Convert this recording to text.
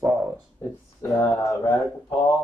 Follows. It's Radical Paul.